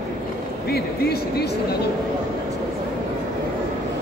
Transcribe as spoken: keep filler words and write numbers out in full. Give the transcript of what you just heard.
Vide, diši, diši na nju.